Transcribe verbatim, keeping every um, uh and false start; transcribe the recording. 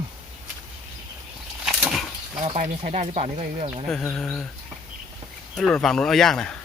เราเอาไปนี่ใช้ได้หรือเปล่านี่ก็อีกเรื่องนะ เออ ถ้าหล่นฝั่งนู้นเอายากนะ